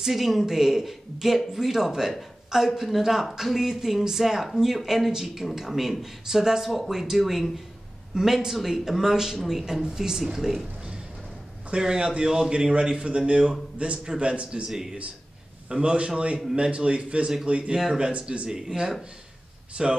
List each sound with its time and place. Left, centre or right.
0.0 s speech: centre
8.1 s speech: centre
11.7 s a man's voice: right
15.8 s a man's voice: right
18.8 s speech: centre